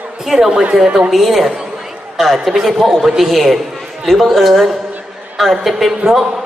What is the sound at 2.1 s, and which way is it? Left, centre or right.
Speech, centre.